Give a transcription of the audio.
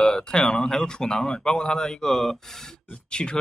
太阳能，还有储能，包括它的一个汽车。